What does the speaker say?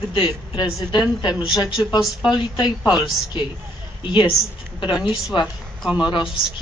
Gdy prezydentem Rzeczypospolitej Polskiej jest Bronisław Komorowski.